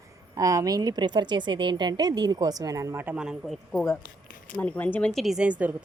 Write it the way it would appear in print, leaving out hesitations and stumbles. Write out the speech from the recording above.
Mainly prefer చేసేది ఏంటంటే దీనికోసమేనమాట. మనం ఎక్కువగా మనకి మంచి మంచి డిజైన్స్ దొరుకుతాయి.